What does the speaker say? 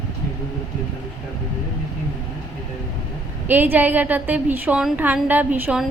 এই জায়গাটাতে ভীষণ ঠান্ডা, ভীষণ।